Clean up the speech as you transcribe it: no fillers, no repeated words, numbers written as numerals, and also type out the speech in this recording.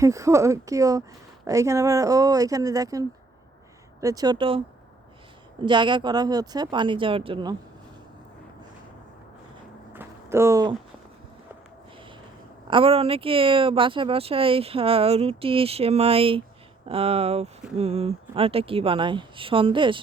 কি এখানে আবার, ও এখানে দেখেন ছোট জায়গা করা হয়েছে পানি যাওয়ার জন্য। তো আবার অনেকে বাসায় বাসায় রুটি, সেমাই, আরেকটা কি বানায়, সন্দেশ।